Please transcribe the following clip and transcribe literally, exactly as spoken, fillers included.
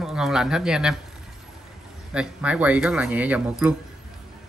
Ngon lành hết nha anh em. Đây, máy quay rất là nhẹ và mượt luôn.